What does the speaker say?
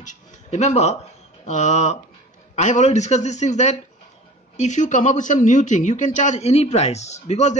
Remember, I have already discussed these things that if you come up with some new thing, you can charge any price because